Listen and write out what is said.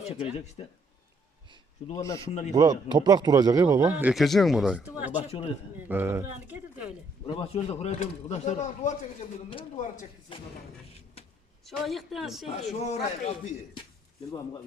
Çekilecek işte. Şu duvarlar şunlar yıkılacak. Bura toprak duracak ya baba. Ekeceksin burayı. Duvar Bura bahçe olacak. He. Toprağını getir de öyle. Bura bahçe olacak. Buraya diyorum. Arkadaşlar. Ben duvar çekeceğim dedim. Neden duvarı çekti sen bana? Şu yıktığın şeyi. Ha şu orayı kapıyı. Gel bakalım.